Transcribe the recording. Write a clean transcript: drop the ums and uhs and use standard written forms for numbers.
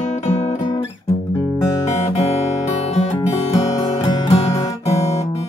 (no speech)